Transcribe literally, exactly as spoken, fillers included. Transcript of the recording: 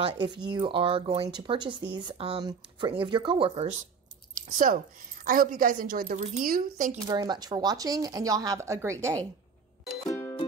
Uh, if you are going to purchase these um, for any of your coworkers. So I hope you guys enjoyed the review. Thank you very much for watching, and y'all have a great day.